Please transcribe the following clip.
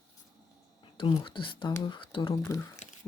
Тому, хто ставив, хто робив.